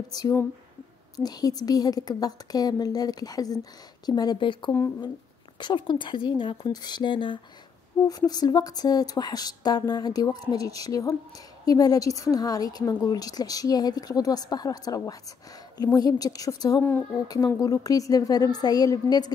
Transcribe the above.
يوم نحيت بيه هذاك الضغط كامل، هذاك الحزن. كيما على بالكم شغل كنت حزينة، كنت فشلانه، وفي نفس الوقت توحشت دارنا، عندي وقت ما جيتش ليهم. إما لا جيت في نهاري كما نقولوا، جيت العشية هذيك، الغدوه الصباح رحت روحت. المهم جيت شفتهم وكما نقولوا كليت المفرمسه يا البنات.